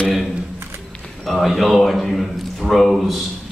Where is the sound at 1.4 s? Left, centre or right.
Centre.